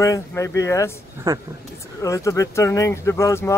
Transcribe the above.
Maybe yes. It's a little bit turning the boat more.